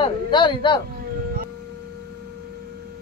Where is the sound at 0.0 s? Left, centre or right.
Centre.